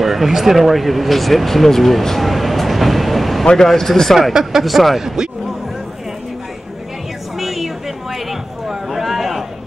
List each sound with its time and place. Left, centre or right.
0.0 s speech: centre
4.3 s speech: centre
7.3 s a sound: centre